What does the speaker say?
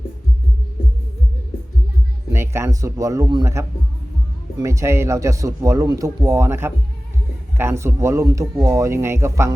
ในการสุด volume นะครับ ไม่ใช่เราจะสุด volume ทุกวอนะครับ การสุด volume ทุกวอยังไงก็ฟัง